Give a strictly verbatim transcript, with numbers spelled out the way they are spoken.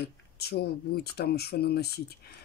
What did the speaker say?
Чего вы будете там еще наносить?